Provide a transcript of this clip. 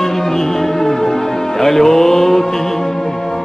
Мир далекий.